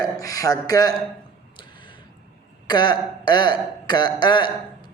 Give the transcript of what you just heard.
ஹக, க அ க அ.